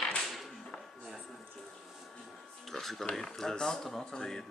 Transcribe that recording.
To je asi tahle. To no, To je.